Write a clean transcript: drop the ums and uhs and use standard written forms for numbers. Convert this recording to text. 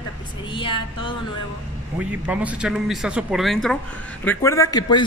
Tapicería, todo nuevo. Oye, vamos a echarle un vistazo por dentro. Recuerda que puedes